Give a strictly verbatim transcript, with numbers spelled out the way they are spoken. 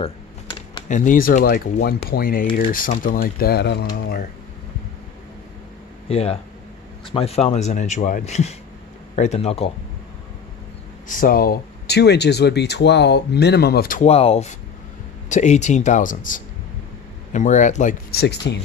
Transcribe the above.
And these are like one point eight or something like that. I don't know. Or yeah, 'cause my thumb is an inch wide, right? The knuckle. So two inches would be twelve, minimum of twelve to eighteen thousandths. And we're at like sixteen.